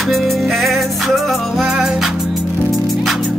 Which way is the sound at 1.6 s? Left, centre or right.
Centre.